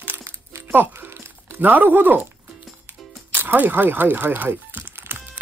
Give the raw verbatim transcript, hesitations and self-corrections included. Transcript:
あ、なるほど。はいはいはいはいはい。